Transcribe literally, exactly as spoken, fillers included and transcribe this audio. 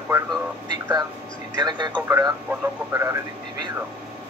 Acuerdo dictan si tiene que cooperar o no cooperar el individuo.